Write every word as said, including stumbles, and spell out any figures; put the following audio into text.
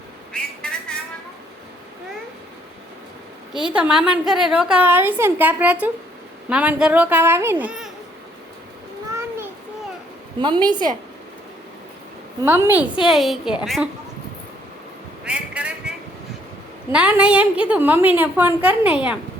કે ઈ તો મામાના ઘરે રોકાવા આવી છે ને, કા પ્રાચુ? મામાના ઘરે રોકાવા આવી ને? મમ્મી છે, મમ્મી છે ઈ કે. ના ના, એમ કીધું મમ્મીને ફોન કર ને એમ.